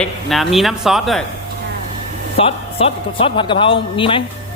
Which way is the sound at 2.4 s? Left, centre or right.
Left.